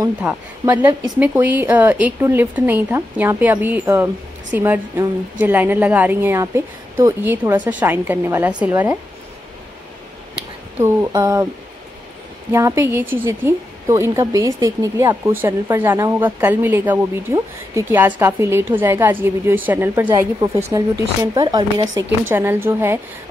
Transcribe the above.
था, मतलब इसमें कोई एक टोन लिफ्ट नहीं था। यहाँ पे अभी सीमर जेल लाइनर लगा रही हैं यहाँ पे, तो ये थोड़ा सा शाइन करने वाला सिल्वर है। तो यहाँ पे ये चीज़ें थी। तो इनका बेस देखने के लिए आपको उस चैनल पर जाना होगा, कल मिलेगा वो वीडियो, क्योंकि आज काफ़ी लेट हो जाएगा। आज ये वीडियो इस चैनल पर जाएगी प्रोफेशनल ब्यूटिशियन पर, और मेरा सेकंड चैनल जो है।